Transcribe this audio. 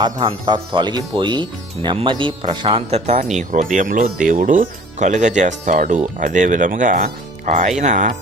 అంతా తొలగిపోయి నెమ్మది, ప్రశాంతత నీ హృదయంలో దేవుడు కలుగజేస్తాడు. అదే విధముగా ఆయన